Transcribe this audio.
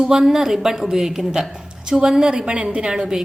ചുവന്ന റിബൺ ഉപയോഗിക്കുന്നത്. ചുവന്ന റിബൺ എന്തിനാണ് ഉപയോഗിക്കുന്നത്?